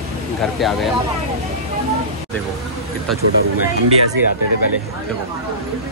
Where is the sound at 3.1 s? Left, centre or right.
Centre.